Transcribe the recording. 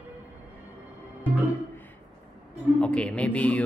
Okay, maybe you